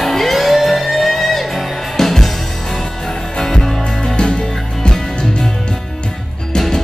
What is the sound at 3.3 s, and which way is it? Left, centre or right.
Music, centre.